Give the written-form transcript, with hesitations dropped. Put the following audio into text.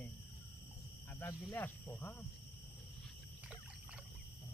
আদা দিলে আসবো। হ্যাঁ।